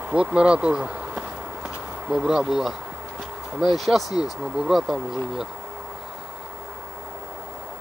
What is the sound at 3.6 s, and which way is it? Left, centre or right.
Speech, centre.